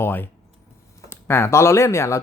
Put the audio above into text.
อย ตอนเราเล่นเนี่ยเรา